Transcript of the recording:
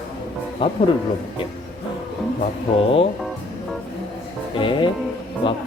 마포를 눌러볼게요. 마포, 예, 마포.